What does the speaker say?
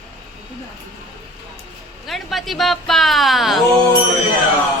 Ganpati Bappa.